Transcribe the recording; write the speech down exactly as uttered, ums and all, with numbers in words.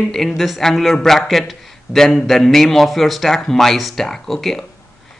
In this angular bracket, then the name of your stack, my stack. Okay.